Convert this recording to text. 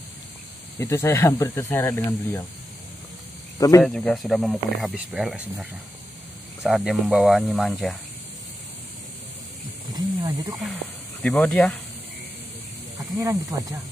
Itu saya hampir terseret dengan beliau. Tapi saya juga sudah memukuli habis BLS sebenarnya saat dia membawa Nyi Manja. Jadi Nyi Manja itu kan dibawa dia. Katanya hilang gitu aja.